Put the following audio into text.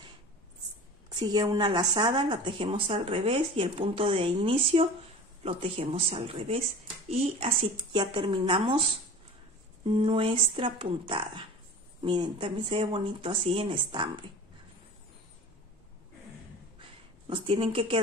Sigue una lazada, la tejemos al revés y el punto de inicio lo tejemos al revés. Y así ya terminamos nuestra puntada. Miren, también se ve bonito así en estambre. Nos tienen que quedar.